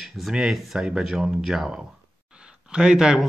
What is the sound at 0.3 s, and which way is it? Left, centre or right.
Speech, centre.